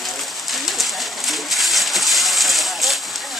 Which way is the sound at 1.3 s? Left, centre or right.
Centre.